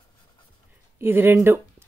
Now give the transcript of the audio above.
இது ரெண்டும்.